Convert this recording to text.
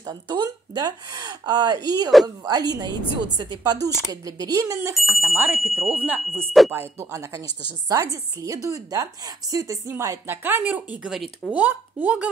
Антон, да, и Алина идет с этой подушкой для беременных, а Тамара Петровна выступает. Ну, она, конечно же, сзади следует, да, все это снимает на камеру и говорит: о,